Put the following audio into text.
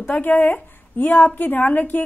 होता क्या है ये आपके ध्यान रखिए।